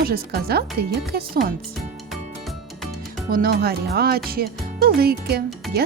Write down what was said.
Може сказати, яке сонце? Воно гаряче, велике.